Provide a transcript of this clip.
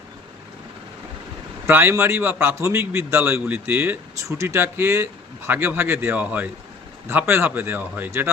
Primary বা প্রাথমিক বিদ্যালয়গুলিতে ছুটিটাকে ভাগে ভাগে দেওয়া হয়, ধাপে ধাপে দেওয়া হয়। যেটা